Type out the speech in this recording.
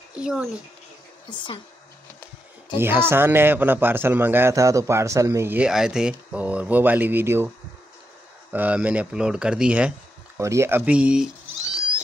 ये हसान ने अपना पार्सल मंगाया था, तो पार्सल में ये आए थे और वो वाली वीडियो मैंने अपलोड कर दी है। और ये अभी।